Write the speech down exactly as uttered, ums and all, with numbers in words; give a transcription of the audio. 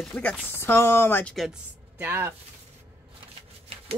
We got so much good stuff.